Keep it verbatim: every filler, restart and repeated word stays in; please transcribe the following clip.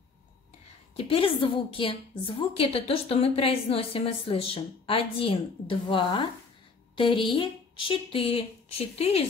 Теперь звуки. Звуки — это то, что мы произносим и слышим. Один, два, три, четыре. Четыре.